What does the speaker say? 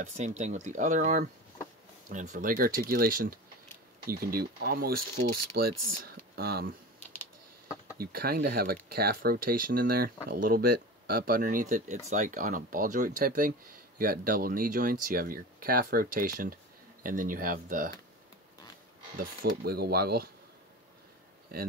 Same thing with the other arm. And for leg articulation, you can do almost full splits. You kind of have a calf rotation in there, a little bit up underneath it. It's like on a ball joint type thing. You got double knee joints, you have your calf rotation, and then you have the foot wiggle woggle. And